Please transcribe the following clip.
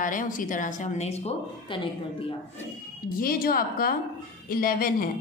रहे हैं उसी तरह से हमने इसको कनेक्ट कर दिया। ये जो आपका 11 है।